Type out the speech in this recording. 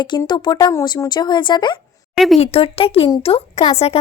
কিন্তু উপরটা মুচমুচে হয়ে যাবে, ভিতরটা কিন্তু কাঁচা।